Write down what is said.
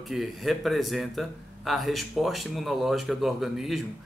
Que representa a resposta imunológica do organismo.